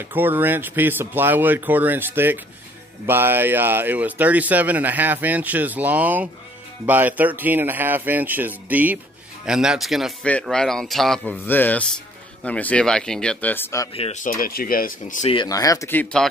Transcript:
A quarter inch piece of plywood, quarter inch thick by, it was 37.5 inches long by 13.5 inches deep. And that's gonna fit right on top of this. Let me see if I can get this up here so that you guys can see it. And I have to keep talking.